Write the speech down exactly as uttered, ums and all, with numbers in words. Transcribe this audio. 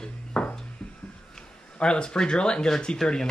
All right, let's pre-drill it and get our T thirty in.